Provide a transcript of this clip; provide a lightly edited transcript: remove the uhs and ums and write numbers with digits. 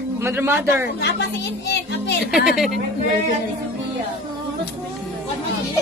Mother, mother. Apa si In-In? Apil.